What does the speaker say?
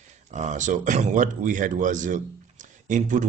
So what we had was input.